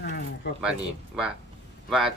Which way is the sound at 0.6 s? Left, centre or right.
Centre.